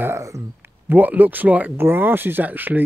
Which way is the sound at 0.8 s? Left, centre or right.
Right.